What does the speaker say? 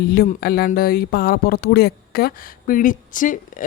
അല്ലാണ്ട് ഈ പാറപ്പുറത്തുകൂടിയൊക്കെ പിടിച്ച്.